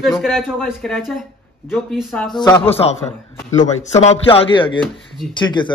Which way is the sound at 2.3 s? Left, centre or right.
Centre.